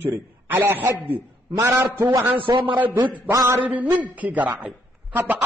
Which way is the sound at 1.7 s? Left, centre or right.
Right.